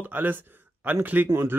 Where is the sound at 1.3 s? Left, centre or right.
Right.